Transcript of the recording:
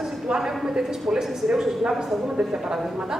Του αν έχουμε τέτοιες πολλές συρρέουσες βλάβες, θα δούμε τέτοια παραδείγματα.